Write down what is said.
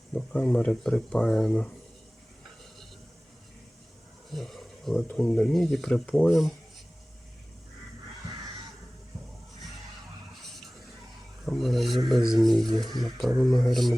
До камери припаяно латунь до міді припоєм. Камера ніби з міді, напевно, герметична.